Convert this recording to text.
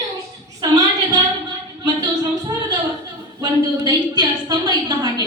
ಸಮಾಜದ ಮತ್ತು ಸಂಸಾರದ ಒಂದು ದೈತ್ಯ ಸ್ತಂಭ ಇದ್ದ ಹಾಗೆ.